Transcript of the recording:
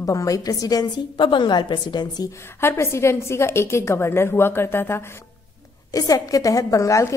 Bombay presidency व Bengal presidency. हर presidency का एक एक गवर्नर हुआ करता था। इस एक्ट के तहत बंगाल के